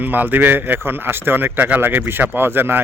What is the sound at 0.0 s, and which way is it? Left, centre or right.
A man's voice, right.